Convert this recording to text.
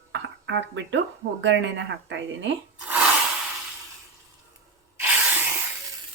ಹಾಕಿಬಿಟ್ಟು ಒಗ್ಗರಣೆನ ಹಾಕ್ತಾಯಿದ್ದೀನಿ.